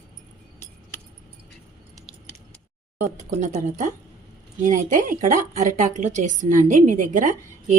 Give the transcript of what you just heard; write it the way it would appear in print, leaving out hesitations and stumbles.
ఒత్తుకున్న తర్వాత నేనైతే ఇక్కడ అరిటాకులో చేస్తున్నా అండి. మీ దగ్గర ఏ